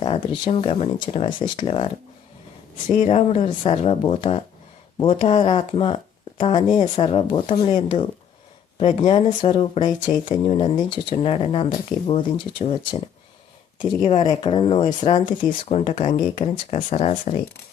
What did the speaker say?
ఆ దృశ్యం గమనించిన వశిష్ఠుల వారు శ్రీరాముడు సర్వభూతాత్మ తానే సర్వభూతములందు ప్రజ్ఞాన స్వరూపుడై చైతన్యం అందించుచున్నాడని అందరికీ బోధించుచూ వచ్చెను. తిరిగి వారు ఎక్కడనో విశ్రాంతి తీసుకుంటకు అంగీకరించక సరాసరి.